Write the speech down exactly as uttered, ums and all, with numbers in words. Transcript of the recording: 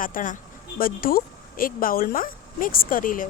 તાતણા બધું એક બાઉલમાં મિક્સ કરી લેવું.